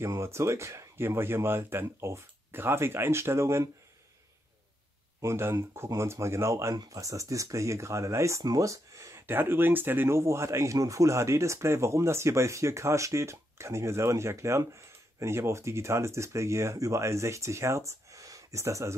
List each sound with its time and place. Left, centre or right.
0.0 s speech: right
5.2 s speech: right